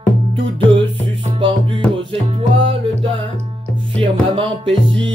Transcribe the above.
Tous deux suspendus aux étoiles d'un firmament paisible.